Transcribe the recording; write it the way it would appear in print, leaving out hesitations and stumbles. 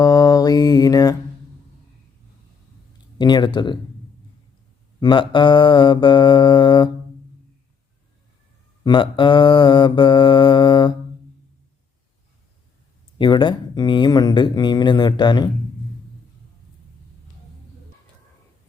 ഇനി അടുത്തത് മആബ, മആബ. ഇവിടെ മീമുണ്ട്, മീമിനെ നീട്ടാൻ.